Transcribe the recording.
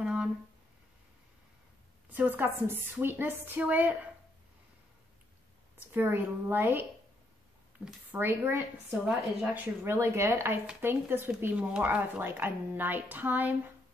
On. So it's got some sweetness to it. It's very light and fragrant. So that is actually really good. I think this would be more of like a nighttime.